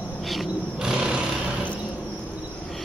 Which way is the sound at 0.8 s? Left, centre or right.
Centre.